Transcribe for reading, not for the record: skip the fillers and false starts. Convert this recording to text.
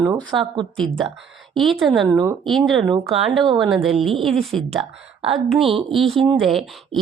ಸಾಕುತ್ತಿದ್ದ. ಈತನನ್ನು ಇಂದ್ರನು ಖಾಂಡವವನದಲ್ಲಿ ಇರಿಸಿದ್ದ. ಅಗ್ನಿ ಈ ಹಿಂದೆ.